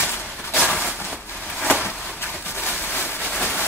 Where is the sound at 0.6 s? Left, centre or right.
Left.